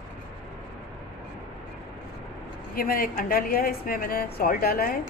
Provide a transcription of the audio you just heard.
ये मैंने एक अंडा लिया है, इसमें मैंने सॉल्ट डाला है।